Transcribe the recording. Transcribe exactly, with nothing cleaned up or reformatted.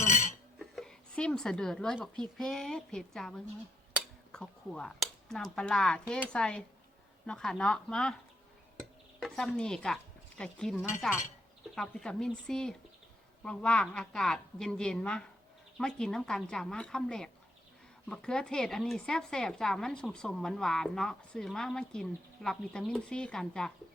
ซิมเสดิร์ดเลยบักพริกเผ็ดเผ็ดจ้าเบิ่งเบิ่ง ข้าวคั่วน้ำปลาร้าเทใส่ เนาะค่ะเนาะมา ซ้ำนี่กะกะกินเนาะจ้ะ รับวิตามินซี ว่างๆอากาศเย็นๆมา มากินน้ำกันจ้ามาค่ำแหลก บักเขือเทศอันนี้แซ่บๆจ้ามันสมๆหวานๆเนาะซื้อมามากินรับวิตามินซีกันจ้ะ